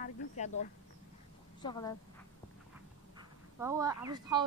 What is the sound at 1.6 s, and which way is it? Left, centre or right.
Speech, centre.